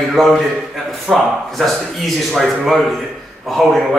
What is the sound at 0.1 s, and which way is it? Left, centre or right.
A man's voice, centre.